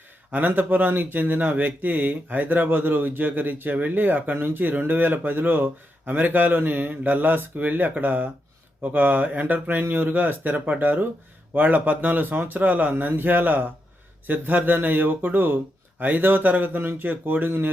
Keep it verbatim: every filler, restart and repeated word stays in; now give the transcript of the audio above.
అనంతపురానికి చెందిన వ్యక్తి హైదరాబాదులో ఉద్యోగరీత్యా వెళ్ళి అక్కడి నుంచి రెండు వేల పదిలో అమెరికాలోని డల్లాస్కి వెళ్ళి అక్కడ ఒక ఎంటర్ప్రెన్యూర్గా స్థిరపడ్డారు. వాళ్ళ పద్నాలుగు సంవత్సరాల నంద్యాల సిద్ధార్థ అనే యువకుడు ఐదవ తరగతి నుంచే కోడింగ్.